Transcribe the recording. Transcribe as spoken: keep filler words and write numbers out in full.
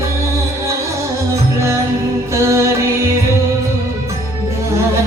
প্রান্তরের।